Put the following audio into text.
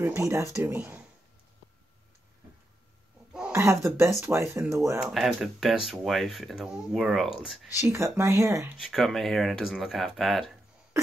Repeat after me. I have the best wife in the world. I have the best wife in the world. She cut my hair. She cut my hair and it doesn't look half bad.